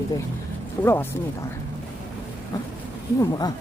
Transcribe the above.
이제 돌아왔습니다. 어? 이건 뭐야?